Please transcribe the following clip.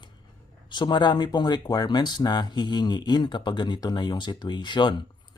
So marami pong requirements na hihingiin kapag ganito na yung situation.